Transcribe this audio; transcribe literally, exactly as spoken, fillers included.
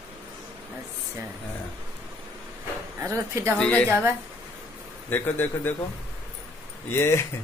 अच्छा। हाँ। अरे फिर हम जावा। देखो देखो देखो ये।